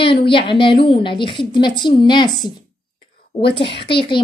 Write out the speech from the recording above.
كانوا يعملون لخدمة الناس وتحقيق.